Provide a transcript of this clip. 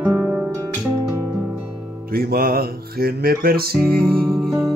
Tu imagen me persigue.